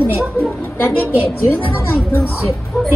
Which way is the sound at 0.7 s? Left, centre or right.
Left.